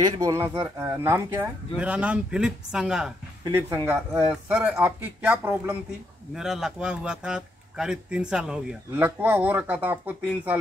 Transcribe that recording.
तेज बोलना सर। नाम क्या है? मेरा नाम फिलिप संगा। फिलिप संगा। सर आपकी क्या प्रॉब्लम थी? मेरा लकवा हुआ था, करीब 3 साल हो गया। लकवा हो रखा था आपको 3 साल।